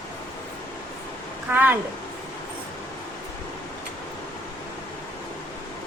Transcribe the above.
ખાંડ.